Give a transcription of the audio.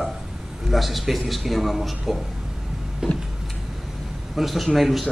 Las especies que llamamos Homo. Bueno, esto es una ilustración.